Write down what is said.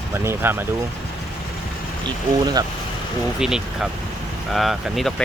วันนี้พามาดู อีกอูนึงครับ อูฟินิกครับ คันนี้ตกแต